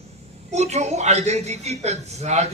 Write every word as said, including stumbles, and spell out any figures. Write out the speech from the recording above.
Uto identity pe.